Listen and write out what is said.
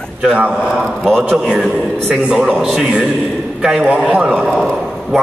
最後，我祝願聖保羅書院繼往開來。